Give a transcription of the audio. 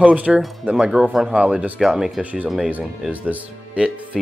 Poster that my girlfriend Holly just got me because she's amazing is this It.